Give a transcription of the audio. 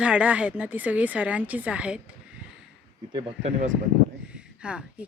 झाडं आहेत ना, ती सगळी सरांचीच आहेत. इथे भक्तनिवास बनणार आहे. हां.